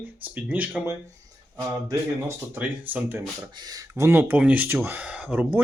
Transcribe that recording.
З підніжками 93 см. Воно повністю робоче.